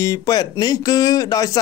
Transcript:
ពេទ្យនេះគឺដោយ